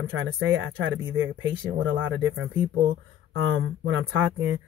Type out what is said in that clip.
I'm trying to say. I try to be very patient with a lot of different people when I'm talking.